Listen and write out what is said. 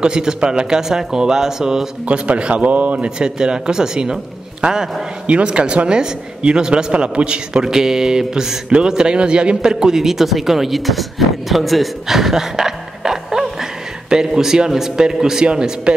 Cositas para la casa, como vasos, cosas para el jabón, etcétera, cosas así, ¿no? Ah, y unos calzones y unos bras para la puchis, porque pues luego trae unos ya bien percudiditos ahí con hoyitos. Entonces, percusiones, percusiones,